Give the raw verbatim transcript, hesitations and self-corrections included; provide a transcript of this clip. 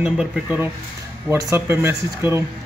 Number पे करो, WhatsApp पे मैसेज करो।